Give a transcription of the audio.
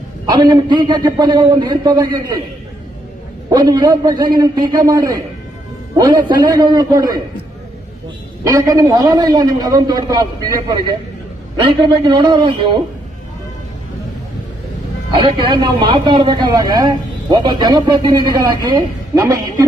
ಅದು ನಿಮ್ ಟೀಕೆ ಟಿಪ್ಪಣಿಗಳು ಒಂದು ಹಿಡಿತದಾಗಿರ್ಲಿ. ಒಂದು ವಿರೋಧ ಪಕ್ಷ ನಿಮ್ ಟೀಕೆ ಮಾಡ್ರಿ, ಒಳ್ಳೆ ಸಲಹೆಗಳನ್ನ ಕೊಡ್ರಿ. ಯಾಕೆ ನಿಮ್ಗೆ ಹೊಲನೇ ಇಲ್ಲ, ನಿಮ್ಗೆ ಅದೊಂದು ದೊಡ್ಡ ತ್ರಾಸು ಬಿಜೆಪಿ ಅವರಿಗೆ. ರೈತರ ಬಗ್ಗೆ ನೋಡೋರ ನೀವು. ಅದಕ್ಕೆ ನಾವು ಮಾತಾಡ್ಬೇಕಾದಾಗ ಒಬ್ಬ ಜನಪ್ರತಿನಿಧಿಗಳಾಗಿ ನಮ್ಮ ಇತಿ.